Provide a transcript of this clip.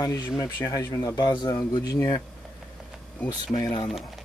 Przyjechaliśmy na bazę o godzinie 8 rano.